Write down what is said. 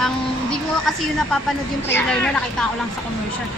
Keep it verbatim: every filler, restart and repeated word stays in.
Ang hindi ko kasi yun napapanood yung trailer no, nakita ko lang sa commercial.